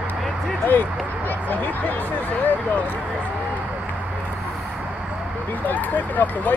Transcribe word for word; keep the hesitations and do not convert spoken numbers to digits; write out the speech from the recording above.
Hey, when he picks his leg up, he's not quick enough to wait.